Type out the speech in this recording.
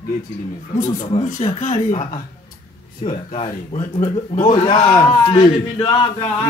Geti limefatuka Musa, usikumbushe ya kale. Ah ah. Sio ya kale. Unajua Ngoja, subiri. Mimi ndo aka.